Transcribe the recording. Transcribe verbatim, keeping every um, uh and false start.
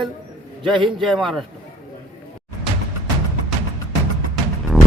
Jai Hind, Jai Maharashtra.